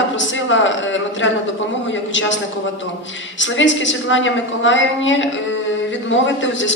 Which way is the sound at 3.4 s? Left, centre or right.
Left.